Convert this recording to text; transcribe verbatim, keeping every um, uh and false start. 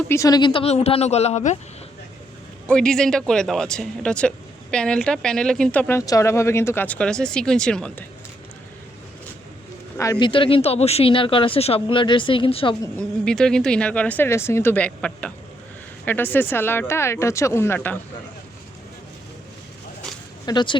পিছনে কিন্তু আপনার উঠানো গলা হবে, ওই ডিজাইনটা করে দেওয়া আছে। এটা হচ্ছে প্যানেলটা, প্যানেলে কিন্তু আপনার চড়াভাবে কিন্তু কাজ করা আছে সিকোয়েন্সের মধ্যে। আর ভিতরে কিন্তু অবশ্যই ইনার করা আছে, সবগুলো ড্রেসেই কিন্তু সব ভিতরে কিন্তু ইনার করা আছে। এটা হচ্ছে কিন্তু ব্যাক পার্টটা, এটা হচ্ছে সালোয়ারটা, আর এটা হচ্ছে উন্নাটা। এটা হচ্ছে।